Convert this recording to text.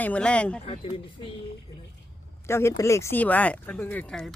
มื้อแลง อาจจะเป็นสี่ เจ้าเห็นเป็นเลข4บ่อ้าย ถ้าเบิ่งไกลๆ